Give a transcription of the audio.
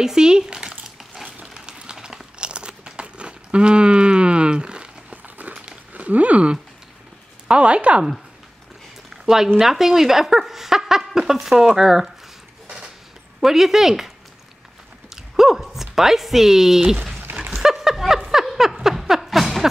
Spicy. Mmm. Mmm. I like them. Like nothing we've ever had before. What do you think? Whew, spicy. Spicy.